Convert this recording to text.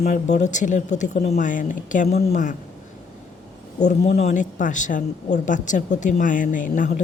আমার বড় ছেলের প্রতি কোনো মায়া নেই। কেমন মা, ওর মন অনেক পাষাণ, ওর বাচ্চার প্রতি মায়া নেই, না হলে।